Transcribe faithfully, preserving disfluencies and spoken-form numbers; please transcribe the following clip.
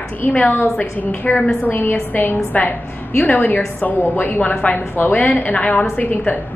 To emails, like taking care of miscellaneous things, but you know in your soul what you wanna find the flow in. And I honestly think that